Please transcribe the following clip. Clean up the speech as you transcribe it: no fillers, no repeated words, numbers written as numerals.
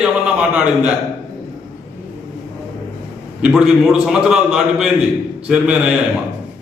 ఏమన్నా మాట్లాడిందా? ఇప్పటికి 3 సంవత్సరాలు దాటిపోయింది చైర్మన్ అయ్యాయమ.